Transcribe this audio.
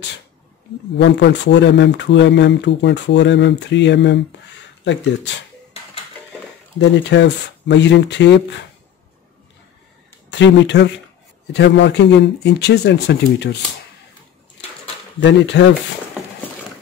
1.4 mm, 2 mm, 2.4 mm, 3 mm, like that. Then it have measuring tape, 3 meter. It have marking in inches and centimeters. Then it have